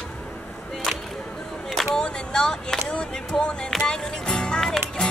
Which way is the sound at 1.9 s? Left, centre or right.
Centre.